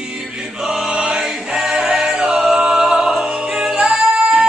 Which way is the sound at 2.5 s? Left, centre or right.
Centre.